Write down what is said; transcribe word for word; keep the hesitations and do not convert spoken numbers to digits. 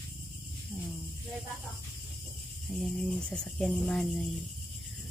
Oh. Ayan yung sasakyan ni Manay.